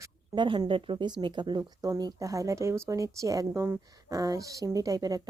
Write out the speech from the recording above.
Under 100 rupees makeup look. তো আমি একটা হাইলাইটার ইউজ করে নিচ্ছি, একদম শিমলি টাইপের একটা।